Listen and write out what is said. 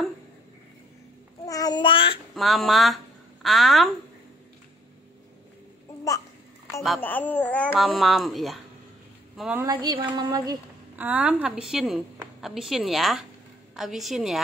Mama, am, mamam ya. Mamam lagi, mamam lagi. Am, habisin, habisin ya. Habisin ya.